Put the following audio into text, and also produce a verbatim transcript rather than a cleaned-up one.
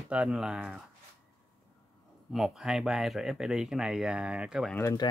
Tên là một hai ba rờ ép i đê. Cái này à, các bạn lên trang.